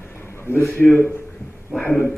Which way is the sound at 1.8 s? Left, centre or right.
Centre.